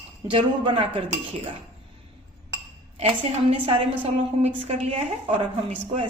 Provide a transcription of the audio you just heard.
जरूर बनाकर देखिएगा। ऐसे हमने सारे मसालों को मिक्स कर लिया है और अब हम इसको